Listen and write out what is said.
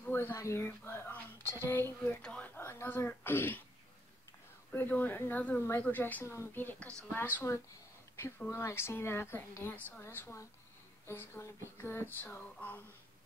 Boy got here, but today we're doing another Michael Jackson on Beat It, because the last one people were like saying that I couldn't dance, so this one is gonna be good. So.